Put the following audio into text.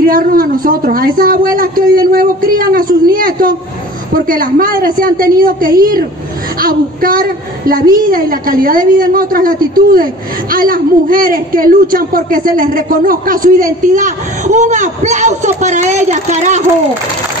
Criarnos a nosotros, a esas abuelas que hoy de nuevo crían a sus nietos, porque las madres se han tenido que ir a buscar la vida y la calidad de vida en otras latitudes, a las mujeres que luchan porque se les reconozca su identidad. Un aplauso para ellas, carajo.